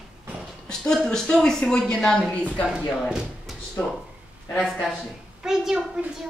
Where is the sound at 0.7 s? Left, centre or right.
Centre.